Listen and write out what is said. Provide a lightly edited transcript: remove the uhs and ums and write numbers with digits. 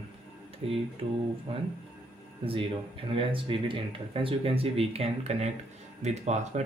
3210, and guys, we will enter. Friends, you can see we can connect with password.